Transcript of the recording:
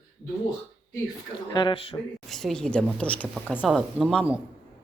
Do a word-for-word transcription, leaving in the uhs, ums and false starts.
Двох. Ти сказала. Хорошо. Бери. Все, їдемо, трошки показала. Ну, маму.